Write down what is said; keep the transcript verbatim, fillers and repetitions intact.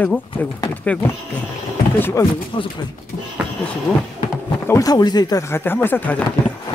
빼고, 빼고, 이렇게 빼고, 네. 빼시고, 아이고, 파워 서플라이 빼시고. 아, 올타 올리세요. 이따 갈 때 한 번에 싹 다 드릴게요.